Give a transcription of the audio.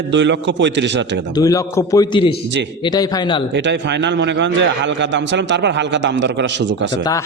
2,35,000 টাকা দাম। 2,35,000। জি। এটাই ফাইনাল? এটাই ফাইনাল। মনে করেন যে হালকা দাম ছিলাম, তারপর হালকা দাম দর করার সুযোগ আছে। তা।